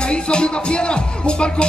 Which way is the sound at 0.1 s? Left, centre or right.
Left.